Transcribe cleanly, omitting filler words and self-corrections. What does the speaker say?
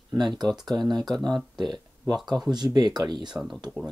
何か使えないかなって、若藤ベーカリーさんのところ。